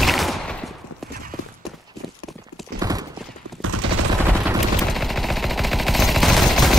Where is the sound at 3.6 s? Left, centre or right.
Right.